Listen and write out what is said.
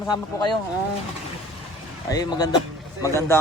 Sama po kayo. Oh. Ay, maganda. Maganda.